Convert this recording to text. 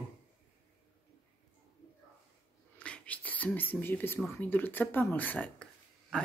Víš, co si myslím, že bys mohl mít v ruce pamlsek. A